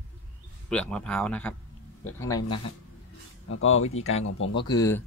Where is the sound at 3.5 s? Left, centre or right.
Left.